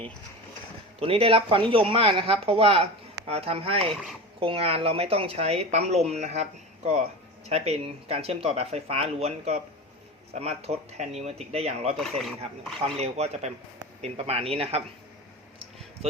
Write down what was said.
ตัวนี้ได้รับความนิยมมากนะครับ เพราะว่าทำให้โครงงานเราไม่ต้องใช้ปั๊มลมนะครับ ก็ใช้เป็นการเชื่อมต่อแบบไฟฟ้าล้วนก็ สามารถทดแทน pneumatic ได้อย่าง 100%ครับ ความเร็วก็จะเป็นประมาณนี้นะครับ